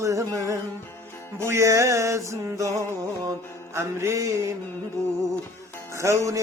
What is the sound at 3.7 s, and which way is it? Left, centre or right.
Music, right.